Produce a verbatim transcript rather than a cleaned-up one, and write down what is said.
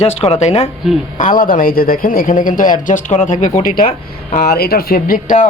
Adjust করা, তাই না? আলাদা না, এই যে দেখেন এখানে কিন্তু অ্যাডজাস্ট করা থাকবে কোটিটা। আর এটার ফেব্রিকটা।